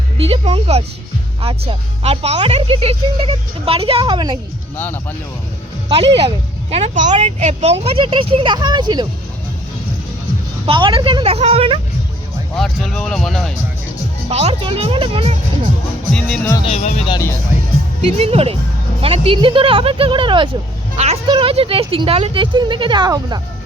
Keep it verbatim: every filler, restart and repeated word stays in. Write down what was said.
DJ Pankaj. আচ্ছা, আর পাওয়ারের কি টেস্টিং থেকে বাড়ি যাওয়া হবে নাকি? না না, পারলে আমরা। পালিয়ে যাবে কেন? পাওয়ারের পঙ্কজের টেস্টিং দেখা হয়েছিল, পাওয়ারের কেন দেখা হবে না? আর চলবে বলে মনে হয়। পাওয়ার চলবে বলে মনে হয় না। তিন দিন ধরে তো এইভাবেই দাঁড়িয়ে আছে। তিন দিন ধরে, মানে তিন দিন ধরে অপেক্ষা করে রয়েছো। আজ তো রয়েছে টেস্টিং, তাহলে টেস্টিং দেখে যাওয়া হোক না।